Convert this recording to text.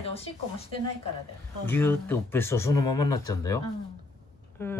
おしっこもしてないからだよ。ギューっておっぺそそのままになっちゃうんだよ。うん。